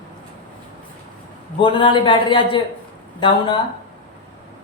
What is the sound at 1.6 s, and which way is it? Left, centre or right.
A man's voice, left.